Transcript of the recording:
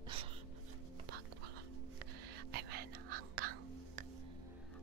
Bok. I meant Hong Kong.